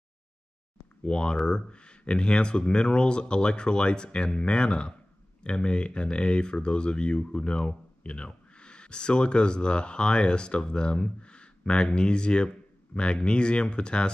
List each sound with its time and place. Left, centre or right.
1.0 s speech: left